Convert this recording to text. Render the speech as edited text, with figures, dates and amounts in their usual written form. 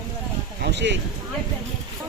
मावशी.